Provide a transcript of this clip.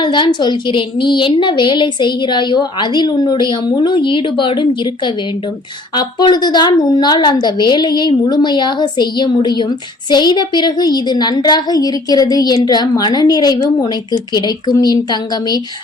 தான் சொல்கிறேன், நீ என்ன வேலை செய்கிறாயோ அதில் உன்னுடைய முழு ஈடுபாடும் இருக்க வேண்டும். அப்பொழுதுதான் உன்னால் அந்த வேலையை முழுமையாக செய்ய முடியும். செய்த பிறகு இது நன்றாக இருக்கிறது என்ற மனநிறைவும் உனக்கு கிடைக்கும் என் தங்கமே.